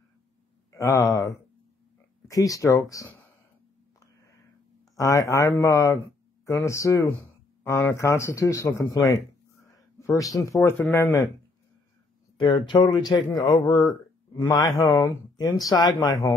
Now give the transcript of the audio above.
keystrokes. I'm going to sue on a constitutional complaint. First and Fourth Amendment. They're totally taking over my home, inside my home.